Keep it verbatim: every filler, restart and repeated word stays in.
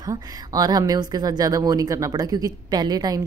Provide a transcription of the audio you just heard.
था और हमें उसके साथ ज़्यादा वो नहीं करना पड़ा, क्योंकि पहले टाइम।